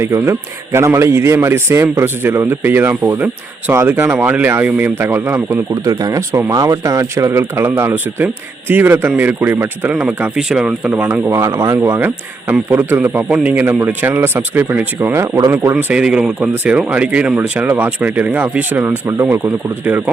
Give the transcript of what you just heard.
வந்து கனமழை இதே மாதிரி சேம் ப்ரொசீஜரில் வந்து பெய்ய தான் போகுது. ஸோ அதுக்கான வானிலை ஆய்வு மையம் தகவல் தான் நமக்கு வந்து கொடுத்துருக்காங்க. ஸோ மாவட்ட ஆட்சியாளர்கள் கலந்து ஆலோசித்து தீவிரத்தன்மை இருக்கக்கூடிய பட்சத்தில் நமக்கு அஃபிஷியல் அனௌன்ஸ்மெண்ட் வழங்குவாங்க. நம்ம பொறுத்திருந்து பார்ப்போம். நீங்கள் நம்மளோட சேனலை சப்ஸ்கிரைப் பண்ணி வச்சுக்கோங்க. உடனுக்குடன் செய்திகள் உங்களுக்கு வந்து சேரும். அடிக்கடி நம்மளோட சேனலை வாட்ச் பண்ணிட்டே இருங்க. அஃபிஷியல் அனௌன்ஸ்மெண்ட்டும் உங்களுக்கு வந்து கொடுத்துட்டே இருக்கும்.